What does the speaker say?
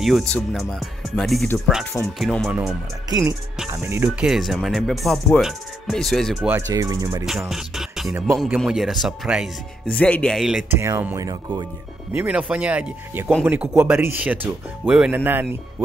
YouTube na ma digital platform kinoma noma, lakini amenidokeza, ameniambia Papu, wewe mimi siwezi kuacha hivi nyumbani Zanzibar, nina bonge moja la surprise zaidi ya ile Teamo inakuja. Mimi nafanyaje? Ya kwangu ni kukuhabarisha tu wewe na nani.